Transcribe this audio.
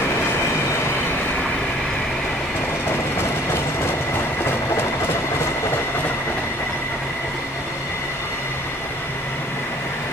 (no speech)